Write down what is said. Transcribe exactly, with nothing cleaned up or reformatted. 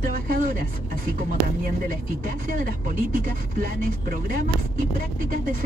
Trabajadoras, así como también de la eficacia de las políticas, planes, programas y prácticas de